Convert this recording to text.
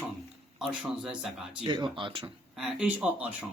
Ultron ဆိုတဲ့ဇာတ်ကားကြည့် Age of Ultron။ အဲ Age of Ultron။